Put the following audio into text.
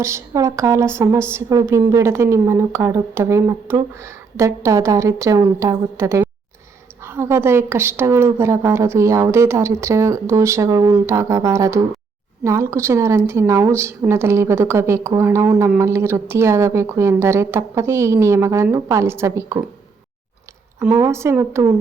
ವರ್ಷಗಳ ಕಾಲ ಸಮಸ್ಯೆಗಳು ಬಿಂಬಿಡದೆ ನಿಮ್ಮನ್ನು ಕಾಡುತ್ತವೆ ಮತ್ತು ದಟ್ಟ ದಾರಿದ್ರ್ಯ ಉಂಟಾಗುತ್ತದೆ. ಹಾಗಾದರೆ ಕಷ್ಟಗಳು ಬರಬಾರದು, ಯಾವುದೇ ದಾರಿದ್ರ್ಯ ದೋಷಗಳು ಉಂಟಾಗಬಾರದು. ನಾಲ್ಕು ಜನರಂತೆ ನಾವು ಜೀವನದಲ್ಲಿ ಬದುಕಬೇಕು, ಹಣವು ನಮ್ಮಲ್ಲಿ ವೃದ್ಧಿಯಾಗಬೇಕು ಎಂದರೆ ತಪ್ಪದೇ ಈ ನಿಯಮಗಳನ್ನು ಪಾಲಿಸಬೇಕು. ಅಮಾವಾಸ್ಯೆ ಮತ್ತು.